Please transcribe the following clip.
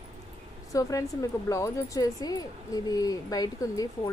So friends, మీకు blouse వచ్చేసి ఇది బయటకు ఉంది, ఫోల్డ్.